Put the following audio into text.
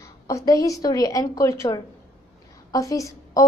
Of the history and culture of his.